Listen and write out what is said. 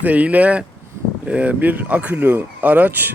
Ile bir akülü araç.